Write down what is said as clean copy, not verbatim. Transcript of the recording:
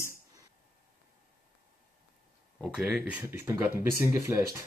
Okay, ich bin gerade ein bisschen geflasht.